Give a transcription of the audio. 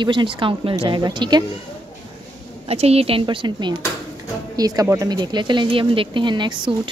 Percent discount मिल जाएगा, ठीक है। अच्छा, ये 10% में है, ये इसका बॉटम ही देख लिया। चलें जी, अब हम देखते हैं नेक्स्ट सूट।